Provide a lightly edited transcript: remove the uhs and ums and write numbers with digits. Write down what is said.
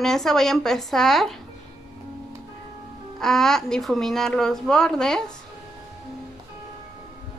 Con esa voy a empezar a difuminar los bordes.